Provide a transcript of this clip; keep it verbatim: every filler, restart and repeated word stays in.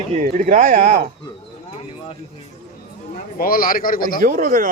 ఇడికి రాయా. ఎవరు?